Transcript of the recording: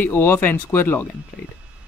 O of n square log n, right?